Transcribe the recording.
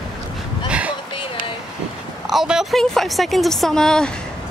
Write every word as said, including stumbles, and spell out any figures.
That's Portofino. Oh, they're playing Five Seconds of Summer.